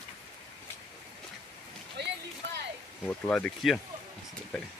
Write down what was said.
O outro lado aqui, ó. Nossa, pera aí.